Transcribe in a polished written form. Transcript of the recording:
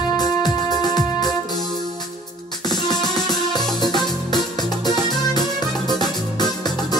(no speech)